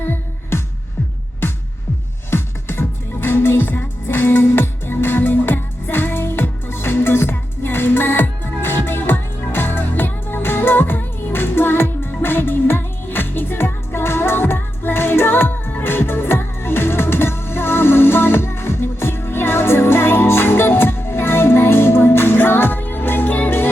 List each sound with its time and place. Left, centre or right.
0.0 s music: left